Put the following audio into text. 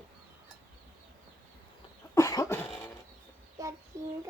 อยากกิน